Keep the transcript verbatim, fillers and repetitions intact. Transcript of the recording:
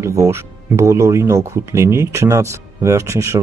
որ բոլորին օգուտ լինի, չնայած վերջին։